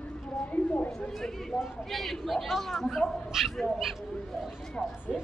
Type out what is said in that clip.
Kararınca alındığı tedbirler kapsamında Masal Kapısı ziyaretlerinde aşı kartı.